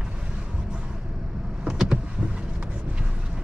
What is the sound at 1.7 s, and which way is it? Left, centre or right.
Power windows, centre.